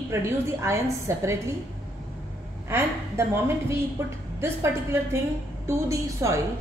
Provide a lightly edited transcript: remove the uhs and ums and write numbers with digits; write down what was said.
Produce the ions separately, and the moment we put this particular thing to the soil,